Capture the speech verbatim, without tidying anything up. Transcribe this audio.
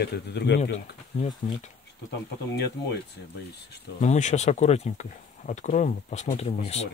Это, это другая Нет, пленка. Нет, нет. Что там потом не отмоется, я боюсь. Что... Но мы сейчас аккуратненько откроем и посмотрим вниз. Посмотрим.